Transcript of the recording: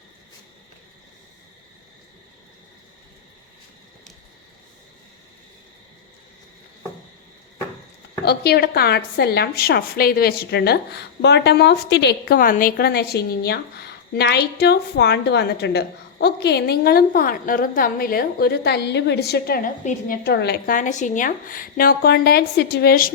Okay, ഇവിടെ cards എല്ലാം shuffle ചെയ്ത് വെച്ചിട്ടുണ്ട്. Bottom of the deck വന്നേക്കണമെന്ന് വെച്ച് കഴിഞ്ഞാൽ knight of wand വന്നിട്ടുണ്ട്. ഓക്കെ, നിങ്ങളും പാർട്ട്ണറും തമ്മിൽ ഒരു തല്ല് പിടിച്ചിട്ടാണ് പിരിഞ്ഞിട്ടുള്ളത്. കാരണം വെച്ച് കഴിഞ്ഞാൽ no contact situation.